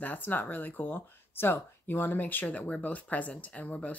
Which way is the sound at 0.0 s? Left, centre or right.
Left.